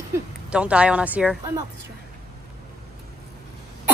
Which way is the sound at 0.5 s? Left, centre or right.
Centre.